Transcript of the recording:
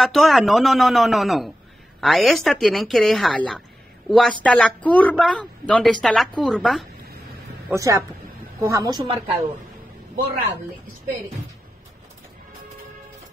Toda, no, no, no, no, no, no. A esta tienen que dejarla. O hasta la curva, donde está la curva. O sea, cojamos un marcador borrable, espere.